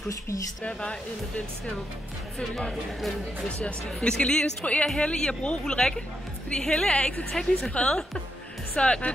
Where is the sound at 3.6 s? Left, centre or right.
Left.